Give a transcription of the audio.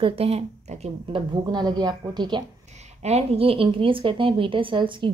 करते हैं ताकि मतलब भूख ना लगे आपको, ठीक है। एंड ये इंक्रीज़ करते हैं बीटा सेल्स की।